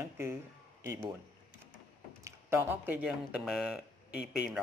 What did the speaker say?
គឺ E4។ តមកគឺយើងទៅមើល E2 ម្ដង។